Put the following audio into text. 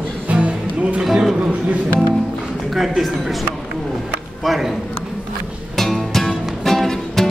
Ну вот такая песня пришла в голову. Парень.